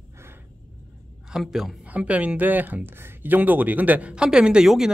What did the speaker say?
한 뼘인데 한 이 정도 거리. 근데 한 뼘인데 여기는.